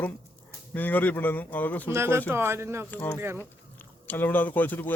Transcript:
മീൻകറി ഇരിപ്പുണ്ടായിരുന്നു. അതൊക്കെ നല്ല തോരനൊക്കെ കൂടിയാണ്. അല്ല, ഇവിടെ അത് കുഴച്ചിട്ട്.